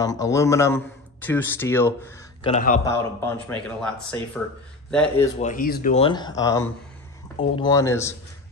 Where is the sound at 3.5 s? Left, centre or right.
Centre.